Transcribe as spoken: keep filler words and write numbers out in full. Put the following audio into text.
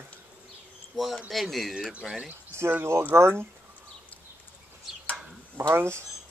Well, they needed it, Brandy. You see our little garden behind us?